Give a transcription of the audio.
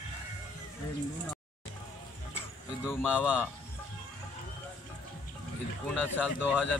इदु मावा, इद पूना साल 2000।